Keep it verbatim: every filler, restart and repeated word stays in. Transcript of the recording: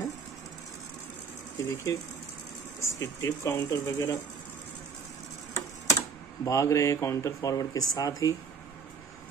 ये देखिए इसके टेप काउंटर वगैरह भाग रहे हैं काउंटर फॉरवर्ड के साथ ही।